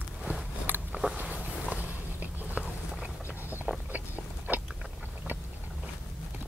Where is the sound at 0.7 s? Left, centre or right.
Right.